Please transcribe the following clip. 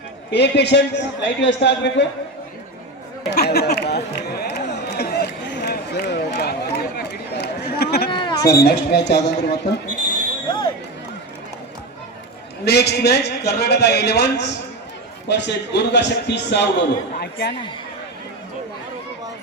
Electricians light ವ್ಯವಸ್ಥೆ ಆಗಬೇಕು. Sir, next match ಯಾವ್ದಂದ್ರೆ ಮತ್ತೆ? Next match Karnataka Elevens versus Durga Shakti Savanur.